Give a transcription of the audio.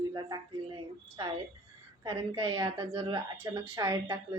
टाकलेलं आहे शाळेत, कारण काय आहे, आता जर अचानक शाळेत टाकलं.